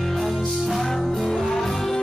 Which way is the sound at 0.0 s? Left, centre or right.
Centre.